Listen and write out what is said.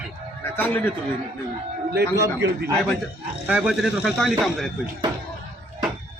नाही, चांगलं नेतृत्व आहे नवीन. चांगलं काम. लय काम केलं तिने. साहेबांच्या नेतृत्वाखाली चांगली काम झालेत पहिली.